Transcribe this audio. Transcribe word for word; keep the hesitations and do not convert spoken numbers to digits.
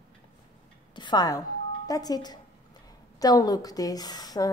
The file. That's it. Don't look this. Uh,